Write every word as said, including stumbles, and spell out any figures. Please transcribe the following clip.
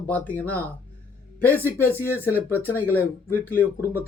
பார்த்தீங்கன்னா பேசி பேசியே சில பிரச்சனைகளை வீட்டிலேயும் குடும்பத்தில்.